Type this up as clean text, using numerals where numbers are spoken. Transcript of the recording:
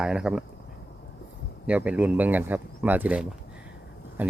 ายนะครับ เดี๋ยวไปลุ้นเบิ่งกันครับ มาที่ใดบ่ อัน